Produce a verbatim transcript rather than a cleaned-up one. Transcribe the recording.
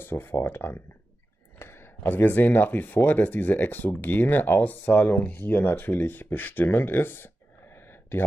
Sofort an. Also wir sehen nach wie vor, dass diese exogene Auszahlung hier natürlich bestimmend ist. Die